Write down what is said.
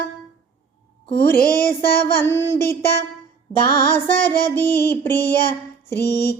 కురేశ వందిత Dasarathi Priya Shri.